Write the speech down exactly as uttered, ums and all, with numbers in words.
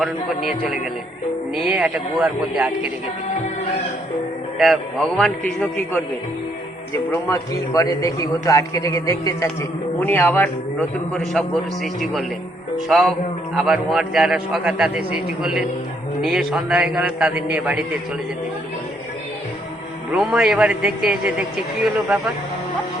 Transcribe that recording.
হরণ করে নিয়ে চলে গেলেন, নিয়ে একটা গুহার মধ্যে আটকে রেখে দিলেন। তা ভগবান কৃষ্ণ কি করবেন, যে ব্রহ্মা কি করে দেখি, ও তো আটকে রেখে দেখতে চাচ্ছে। উনি আবার নতুন করে সব গরু সৃষ্টি করলেন, সব আবার ওনার যারা সখা তাদের সৃষ্টি করলেন, নিয়ে সন্ধ্যা হয়ে গেল, তাদের নিয়ে বাড়িতে চলে যেতে শুরু করলেন। ব্রহ্মা এবারে দেখতে এসে দেখছে কি হলো ব্যাপার।